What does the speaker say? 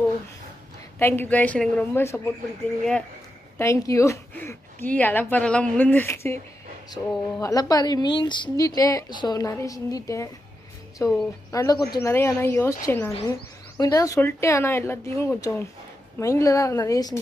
Thank you guys, எனக்கு ரொம்ப support பண்ணுறீங்க, thank you. Tea அலப்பறைலாம் முடிஞ்சிருச்சு. ஸோ அலப்பறை மீன் சிந்திட்டேன். ஸோ நிறைய சிந்திட்டேன். ஸோ நல்லா கொஞ்சம் நிறையா நான் யோசித்தேன். நான் உங்கள்கிட்ட தான் சொல்லிட்டேன். ஆனால் எல்லாத்தையும் கொஞ்சம் மைண்டில் தான் நிறைய.